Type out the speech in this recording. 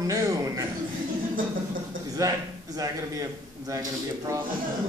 Noon. Is that gonna be a problem?